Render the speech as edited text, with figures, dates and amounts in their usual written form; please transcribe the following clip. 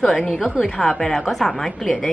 ส่วนอันนี้ก็คือทาไปแล้วก็สามารถเกลี่ยได้